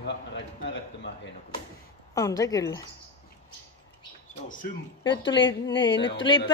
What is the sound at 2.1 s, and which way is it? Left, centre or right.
Speech, centre.